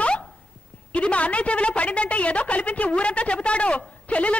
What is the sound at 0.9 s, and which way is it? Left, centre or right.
A woman's voice, left.